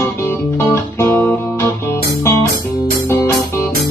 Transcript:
(no speech)